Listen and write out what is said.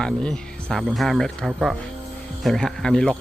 ณนี้ 3-5 เมตรเขาก็ เห็นไหมฮะอันนี้ล็อก